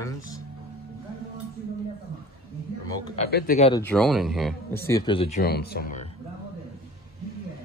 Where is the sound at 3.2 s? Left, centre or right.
Left.